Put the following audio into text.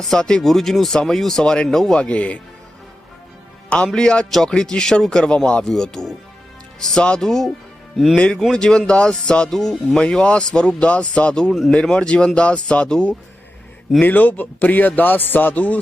સાથે ગુરુજીનું સામૈયું સવારે 9 વાગે આંબલિયા ચોકડીથી શરૂ કરવામાં આવ્યું હતું. સાધુ નિર્ગુણ જીવનદાસ, સાધુ મહિવા સ્વરૂપદાસ, સાધુ નિર્મળ જીવનદાસ, સાધુ નિલોભ પ્રિયદાસ, સાધુ.